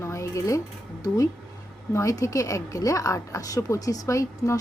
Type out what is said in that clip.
9 গেলে 2, 9 থেকে 1 গেলে 8, 825 বাই 900।